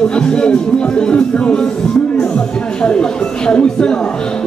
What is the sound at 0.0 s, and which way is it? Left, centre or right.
Speech, centre.